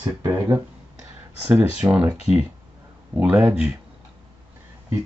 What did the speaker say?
Você pega, seleciona aqui o LED e